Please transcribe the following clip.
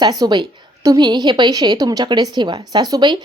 सासूबाई, तुम्ही हे पैसे तुमच्याकडेच ठेवा. सासूबाई.